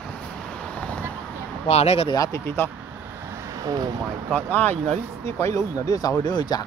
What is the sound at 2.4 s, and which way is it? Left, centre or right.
Speech, left.